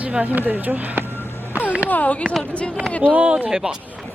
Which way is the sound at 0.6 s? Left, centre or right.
Right.